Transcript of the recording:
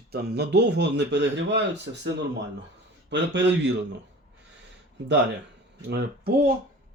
Там надовго не перегріваються, все нормально. Перевірено. Далі. По